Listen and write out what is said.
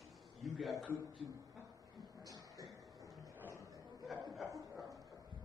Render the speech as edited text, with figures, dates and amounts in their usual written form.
You got cooked too.